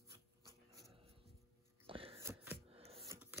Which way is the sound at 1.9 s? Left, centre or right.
Right.